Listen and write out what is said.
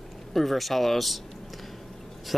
Reverse holos. So